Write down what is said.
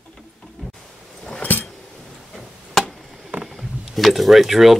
You get the right drill